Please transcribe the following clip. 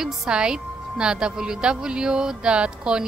Website na www.